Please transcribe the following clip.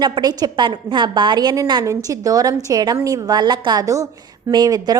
అప్పుడే చెప్పాను, నా భార్యని నా నుంచి దూరం చేయడం నీ వల్ల కాదు, మేమిద్దరం.